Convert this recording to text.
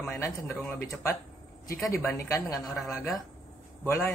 Permainan cenderung lebih cepat jika dibandingkan dengan olahraga bola.